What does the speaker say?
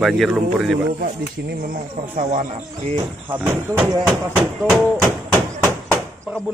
Banjir lumpur ini, Pak. Dulu, Pak, di sini memang persawahan aktif. Habis itu di atas itu.